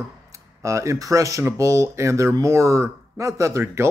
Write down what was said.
impressionable, and they're more, not that they're